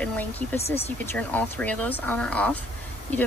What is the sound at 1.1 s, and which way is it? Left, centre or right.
Speech, centre.